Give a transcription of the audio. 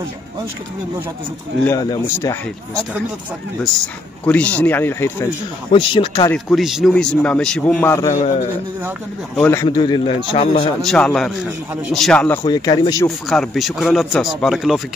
لا، لا، مستحيل، مستحيل. Beṣṣeḥ. Kur ijjen yeɛni lḥirfa. U neccin neqqar-it, kur ijjen umi izemmar, maci bu marra. والحمد لله، إن شاء الله، إن شاء الله rxir. إن شاء الله خويا كريم, ac iweffeq Rebbi. شكرا aṭas. بارك الله فيك.